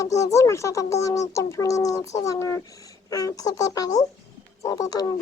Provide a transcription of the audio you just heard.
ভেজে মশলাটা দিয়ে আমি একটু ভুনে নিয়েছি যেন খেতে পারি, যেহেতু এটা আমি।